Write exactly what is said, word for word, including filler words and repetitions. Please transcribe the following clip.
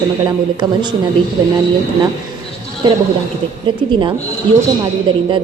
ಕ್ರಮಗಳ ಮೂಲಕ ಮನುಷ್ಯನ ದೇಹವನ್ನು ನಿಯಂತ್ರಣ ತರಬಹುದಾಗಿದೆ. ಪ್ರತಿದಿನ ಯೋಗ ಮಾಡುವುದರಿಂದ.